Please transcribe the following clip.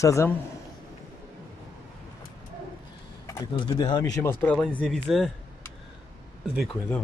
Wsadzam. Jak tam z wydechami się ma sprawa, nic nie widzę. Zwykłe, dobra.